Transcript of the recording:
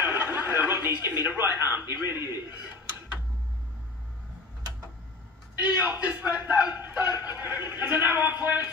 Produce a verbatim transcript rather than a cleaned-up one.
Uh, Rodney's giving me the right arm, he really is. Off this man, don't, don't. There's another one for you.